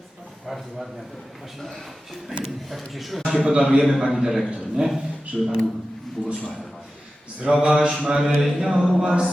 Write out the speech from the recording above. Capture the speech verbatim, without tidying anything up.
Bardzo ładnie. Właśnie się tak ucieszyłem. Się podarujemy pani dyrektor, nie? Żeby pan błogosławił. Zdrowaś Maryjo, łaska.